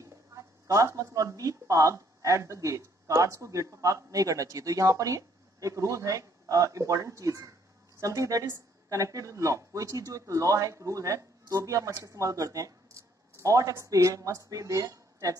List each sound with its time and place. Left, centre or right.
0.0 s a woman's voice: right